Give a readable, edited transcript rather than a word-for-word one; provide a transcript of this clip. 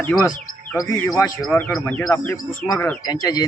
दिवस कवी विभा शिरवाडकर म्हणजेच आपले कुसुमाग्रज यांच्या जयंती.